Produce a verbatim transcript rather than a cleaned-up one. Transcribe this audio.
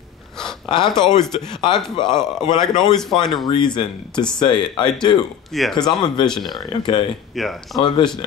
I have to always, I have to, uh, when I can always find a reason to say it, I do. Yeah. Because I'm a visionary, okay? Yes. I'm a visionary.